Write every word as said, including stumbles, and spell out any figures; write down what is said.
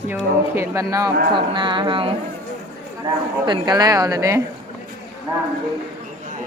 อยู่เขตบ้านนอกคอกนาเฮา เพิ่นก็แล้วแหละเด้